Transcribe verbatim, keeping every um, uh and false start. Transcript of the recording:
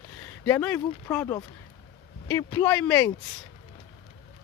They are not even proud of employment.